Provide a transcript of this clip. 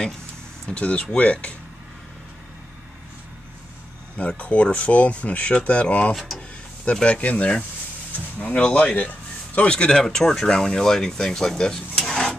Into this wick. About a quarter full. I'm going to shut that off, put that back in there. I'm going to light it. It's always good to have a torch around when you're lighting things like this.